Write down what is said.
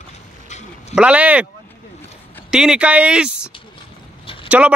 बढ़ा ले। 3-21। चलो।